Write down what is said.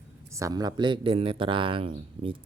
สำหรับเลขเด่นในตารางมี